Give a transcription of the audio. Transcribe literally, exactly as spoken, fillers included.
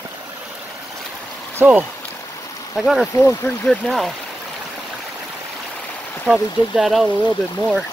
So, I got her flowing pretty good now. I'll probably dig that out a little bit more.